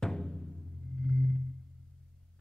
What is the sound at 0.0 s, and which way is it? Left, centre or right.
Music, centre.